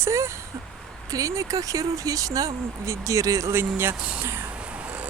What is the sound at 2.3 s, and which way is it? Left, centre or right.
Speech, right.